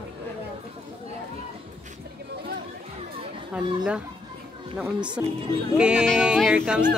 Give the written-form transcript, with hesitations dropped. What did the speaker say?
Hala, naunsa. Okay, here comes the